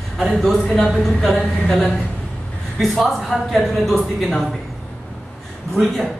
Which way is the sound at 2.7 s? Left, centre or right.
Centre.